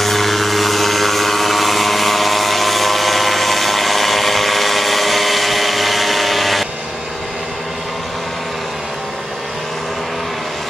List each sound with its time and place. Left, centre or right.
0.0 s vehicle: centre